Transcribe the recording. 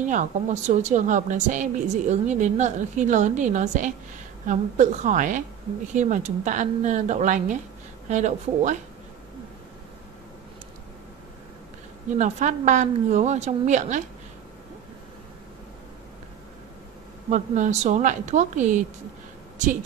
Nhỏ có một số trường hợp nó sẽ bị dị ứng, nhưng đến khi lớn thì nó sẽ tự khỏi ấy, khi mà chúng ta ăn đậu lành ấy hay đậu phụ ấy, như là phát ban ngứa vào trong miệng ấy. Một số loại thuốc thì trị.